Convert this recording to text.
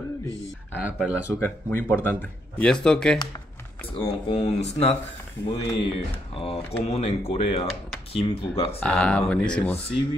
Ah, para el azúcar, muy importante. ¿Y esto qué? Con un snack muy común en Corea, Kim Bugak se llama. Ah, buenísimo.